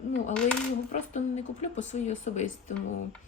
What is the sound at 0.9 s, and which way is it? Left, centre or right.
Speech, centre.